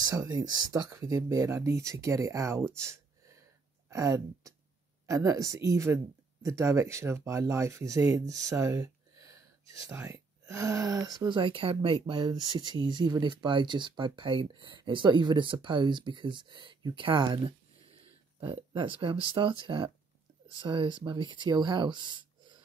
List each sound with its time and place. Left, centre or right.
0.0 s speech: centre
2.8 s a sound: centre
3.9 s speech: centre